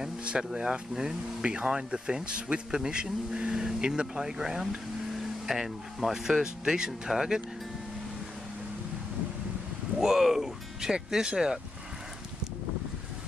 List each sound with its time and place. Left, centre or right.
0.0 s vehicle: centre
0.6 s speech: centre
9.9 s speech: centre